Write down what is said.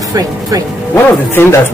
Frame. One of the things that